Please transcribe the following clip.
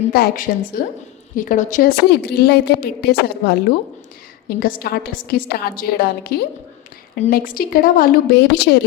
ఎంత యాక్షన్స్. ఇక్కడ వచ్చేసి గ్రిల్ అయితే పెట్టేశారు వాళ్ళు ఇంకా స్టార్టర్స్కి స్టార్ట్ చేయడానికి. అండ్ నెక్స్ట్ ఇక్కడ వాళ్ళు బేబీ చైర్.